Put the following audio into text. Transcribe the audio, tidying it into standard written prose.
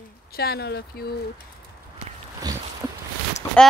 Channel if you.